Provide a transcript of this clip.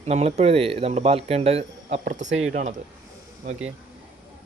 നമ്മളിപ്പോഴേ നമ്മുടെ ബാൽക്കണിന്റെ അപ്പുറത്തെ സൈഡാണത്. നോക്കിയേ.